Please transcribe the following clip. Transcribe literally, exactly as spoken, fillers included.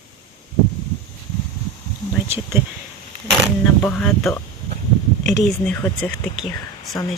Бачите, він набагато різних оцих таких сонячних.